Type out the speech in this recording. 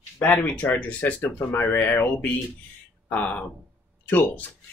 Battery charger system for my Ryobi tools.